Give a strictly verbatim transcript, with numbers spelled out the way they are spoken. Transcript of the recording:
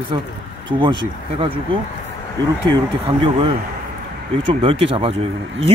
그래서 두 번씩 해가지고 요렇게 요렇게 간격을 이렇게 좀 넓게 잡아줘요.